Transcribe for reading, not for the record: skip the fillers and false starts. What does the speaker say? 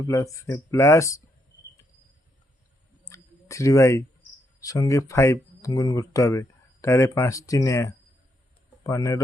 Plus 3y সঙ্গে 5 গুণ করতে হবে। তাহলে 5 3 15।